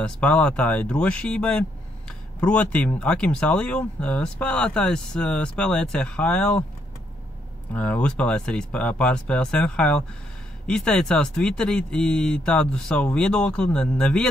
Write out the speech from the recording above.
Spēlētāju drošībai. Proti Akims Aliju, spēlētājs, spēlē ECHL, uzspēlējis arī pāris spēles NHL, izteicās Twitterī tādu savu viedokli, ne.